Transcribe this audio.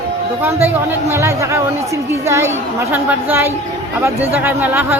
দোকান দেই অনেক মেলায় জায়গায়, অনেক সিল্কি যাই, মাসানপাট যাই, আবার যে জায়গায় মেলা হয়।